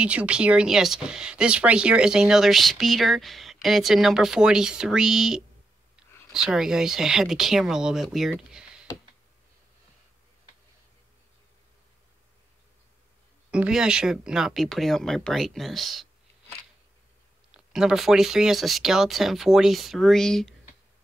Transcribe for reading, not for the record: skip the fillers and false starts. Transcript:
YouTube here, and yes, this right here is another speeder, and it's a number 43. Sorry guys, I had the camera a little bit weird. Maybe I should not be putting up my brightness. Number 43 has a skeleton, 43.